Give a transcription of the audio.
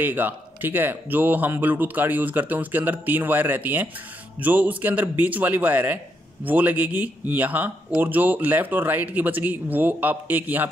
ठीक है। जो हम Bluetooth card use करते हैं उसके अंदर 3 वायर रहती हैं, जो उसके अंदर बीच वाली वायर है वो लगेगी यहाँ, और जो लेफ्ट और राइट की बच गई वो आप एक यहाँ।